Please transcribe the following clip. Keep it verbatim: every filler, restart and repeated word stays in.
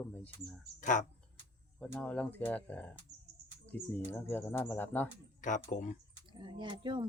มไปจังซี่นะ ครับ คนเฮาลางเทื่อก็ติดหนี้ลางเทื่อก็นอนบ่หลับเนาะ ครับผม ญาติโยม